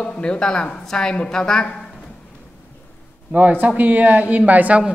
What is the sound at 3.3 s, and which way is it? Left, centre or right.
Speech, right.